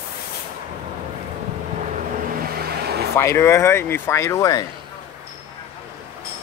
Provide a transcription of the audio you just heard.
มีไฟด้วยเฮ้ย มีไฟด้วย